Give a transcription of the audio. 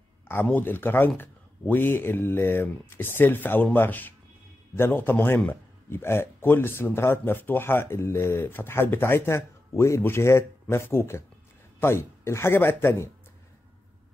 عمود الكرنك والسلف أو المارش. ده نقطة مهمة. يبقى كل السلندرات مفتوحة الفتحات بتاعتها والبوجيهات مفكوكة. طيب الحاجة بقى التانية.